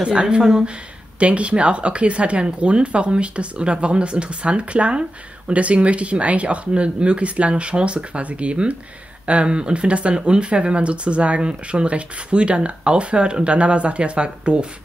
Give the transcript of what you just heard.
Das unfollow, denke ich mir auch, okay, es hat ja einen Grund, warum ich das oder warum das interessant klang, und deswegen möchte ich ihm eigentlich auch eine möglichst lange Chance quasi geben. Und finde das dann unfair, wenn man sozusagen schon recht früh dann aufhört und dann aber sagt, ja, es war doof.